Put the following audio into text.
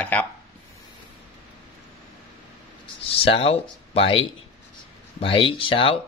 Khập. 6 7 7 6.